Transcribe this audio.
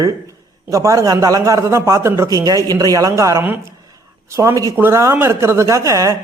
இங்க பாருங்க, அந்த அலங்காரத்தை தான் பார்த்துட்டு இருக்கீங்க. இன்றைய அலங்காரம் சுவாமிக்கு குளிராம இருக்கிறதுக்காக.